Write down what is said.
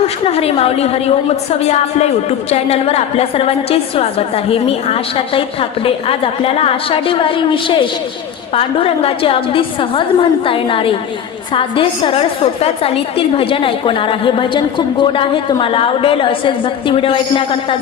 कृष्ण हरी माऊली हरिओम उत्सव या आपल्या यूट्यूब चॅनलवर आपल्या सर्वांचे स्वागत आहे. मी आशाताई थापडे. आज आपल्याला आषाढी वारी विशेष पांडुरंगाचे अगदी सहज म्हणता येणारे साधे सरळ सोप्या चालीतील भजन ऐकवणार आहे. भजन खूप गोड आहे, तुम्हाला आवडेल. असेच भक्ती व्हिडिओ ऐकण्याकरता.